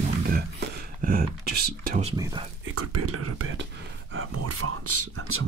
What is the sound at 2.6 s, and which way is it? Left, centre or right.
Speech, right.